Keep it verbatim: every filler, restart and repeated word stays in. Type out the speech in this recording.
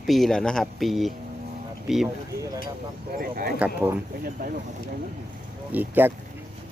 ปีแล้วนะครับ ปี ปี ครับผม อีกจัก